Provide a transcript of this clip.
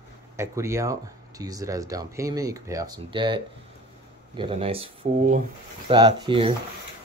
equity out to use it as a down payment. You can pay off some debt. You got a nice full bath here.